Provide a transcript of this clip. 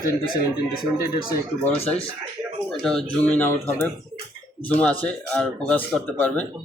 10 to 17 to 70, এটা হচ্ছে একটু বড় সাইজ। এটা zoom in out হবে, জুম আছে আর ফোকাস করতে পারবে।